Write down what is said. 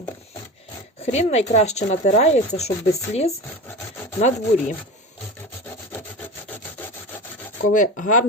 Хрін найкраще натирається, щоб без сліз, на дворі. Коли гарно.